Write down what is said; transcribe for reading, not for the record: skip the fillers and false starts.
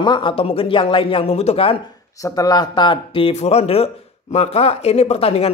Atau mungkin yang lain yang membutuhkan. Setelah tadi Furonde, maka ini pertandingan